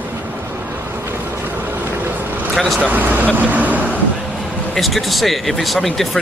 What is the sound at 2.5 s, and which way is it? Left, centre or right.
Speech, centre.